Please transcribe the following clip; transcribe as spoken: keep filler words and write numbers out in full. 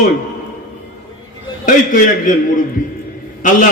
এই তো একজন মুরব্বী, আল্লাহ।